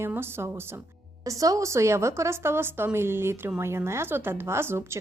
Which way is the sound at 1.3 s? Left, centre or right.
Right.